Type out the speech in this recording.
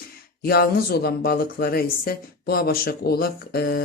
Yalnız olan balıklara ise Boğa, Başak, Oğlak.